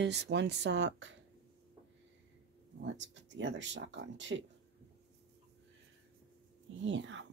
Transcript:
Is one sock. Let's put the other sock on too. Yeah.